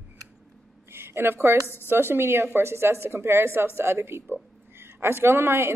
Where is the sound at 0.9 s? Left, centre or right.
Right.